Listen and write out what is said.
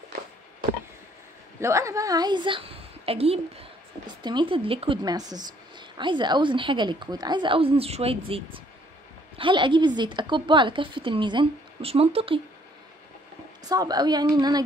لو أنا بقى عايزه أجيب estimated liquid masses، عايزه اوزن حاجة liquid، عايزه اوزن شوية زيت، هل أجيب الزيت اكبه على كفه الميزان؟ مش منطقي، صعب قوي يعني ان أنا.